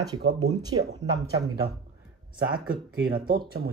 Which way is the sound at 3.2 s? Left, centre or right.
Right.